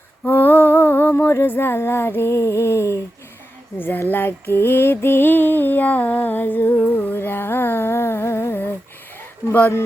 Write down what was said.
ও মোর জ্বালা রে, জ্বালা কি দিয়া জুড়ায়।